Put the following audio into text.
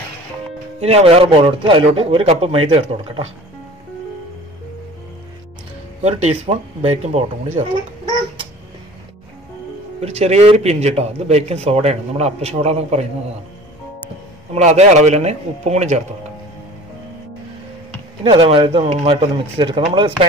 ഇനി ഞാൻ വേറെ ബോൾ എടുത്ത് അതിലോട്ട് ഒരു കപ്പ് മൈദ ചേർത്ത് കൊടുക്കട്ടോ. ഒരു ടീസ്പൂൺ ബേക്കിംഗ് പൗഡറും കൂടി ചേർത്ത് കൊടുക്കാം. ഒരു ചെറിയൊരു പിഞ്ച് കേട്ടോ, അത് ബേക്കിംഗ് സോഡയാണ്, നമ്മുടെ അപ്പസോഡ എന്നൊക്കെ പറയുന്നതാണ്. നമ്മൾ അതേ അളവിൽ തന്നെ ഉപ്പും കൂടി ചേർത്ത് കൊടുക്കാം. ഇനി അതേമാതിരി ഇത് നന്നായിട്ടൊന്ന് മിക്സ് ചെയ്തെടുക്കാം. നമ്മൾ.